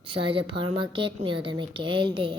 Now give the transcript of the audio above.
Sadece parmak yetmiyor demek ki, el de.